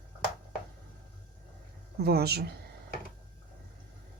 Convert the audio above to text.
Важу.